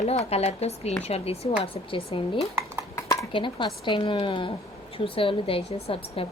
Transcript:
ఆ కలర్తో screen shot తీసి వాట్సాప్ చేసేయండి, ఓకేనా? ఫస్ట్ టైం చూసేవాళ్ళు దయచేసి సబ్స్క్రైబ్.